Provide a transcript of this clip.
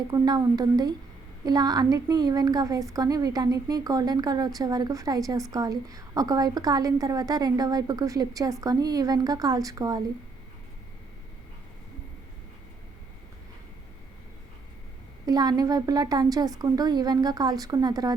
లేకుండా ఉంటుంది. ఇలా అన్నిటినీ ఈవెన్గా వేసుకొని వీటన్నిటిని గోల్డెన్ కలర్ వచ్చే వరకు ఫ్రై చేసుకోవాలి. ఒకవైపు కాలిన తర్వాత రెండో వైపుకు ఫ్లిప్ చేసుకొని ఈవెన్గా కాల్చుకోవాలి. ఇలా అన్ని వైపులా టర్న్ చేసుకుంటూ ఈవెన్గా కాల్చుకున్న తర్వాత.